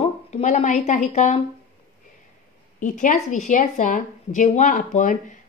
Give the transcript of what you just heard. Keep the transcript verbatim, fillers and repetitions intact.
तुम्हाला माहीत आहे का, इतिहास विषयाचा जेव्हा आपण